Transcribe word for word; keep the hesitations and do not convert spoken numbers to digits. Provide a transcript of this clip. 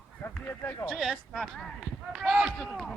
Każdy jednego. Czy jest? Nasz.